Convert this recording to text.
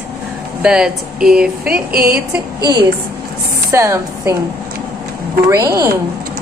But if it is something green,